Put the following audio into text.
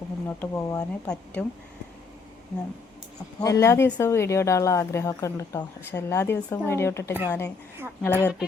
മുന്നോട്ട് പോകാൻ പറ്റും. അപ്പോൾ എല്ലാ ദിവസവും വീഡിയോ ഇടാനുള്ള ആഗ്രഹമൊക്കെ ഉണ്ട് കേട്ടോ. പക്ഷെ എല്ലാ ദിവസവും വീഡിയോ ഇട്ടിട്ട് ഞാൻ നിങ്ങളെ വെറുപ്പിക്കും.